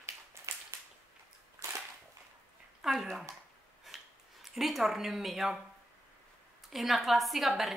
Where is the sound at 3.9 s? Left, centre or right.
Centre.